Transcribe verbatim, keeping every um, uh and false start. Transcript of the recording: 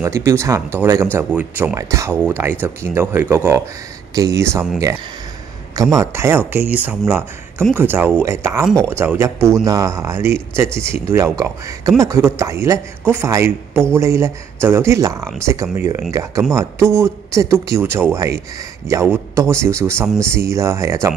嗰啲錶差唔多呢，咁就會做埋透底，就見到佢嗰個機芯嘅。咁啊，睇下個機芯啦，咁佢就誒打磨就一般啦嚇，呢即係之前都有講。咁啊，佢個底呢，嗰塊玻璃呢就有啲藍色咁樣樣㗎，咁啊都即係都叫做係有多少少心思啦，係啊，就。